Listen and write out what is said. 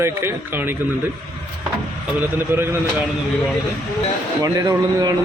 ഒക്കെ കാണിക്കുന്നുണ്ട്. അതുപോലെ തന്നെ പിറകിൽ നിന്ന് കാണുന്ന വ്യൂ ആണിത്. വണ്ടിയുടെ ഉള്ളിൽ നിന്ന് കാണുന്ന.